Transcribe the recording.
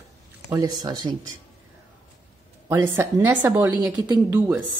Olha só, gente. Olha essa, nessa bolinha aqui tem duas.